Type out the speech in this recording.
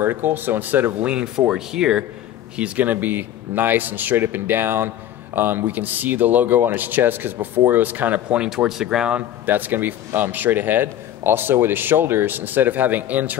Vertical. So instead of leaning forward here, he's gonna be nice and straight up and down. We can see the logo on his chest because before it was kind of pointing towards the ground. That's gonna be straight ahead. Also with his shoulders, instead of having internal